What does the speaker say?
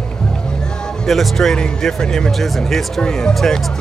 Illustrating different images and history and text.